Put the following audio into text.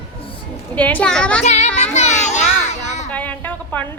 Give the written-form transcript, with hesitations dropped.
ఇదేంటి? జామకాయ అంటే ఒక పండు.